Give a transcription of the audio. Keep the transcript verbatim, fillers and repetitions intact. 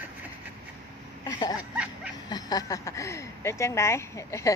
เป็นจังได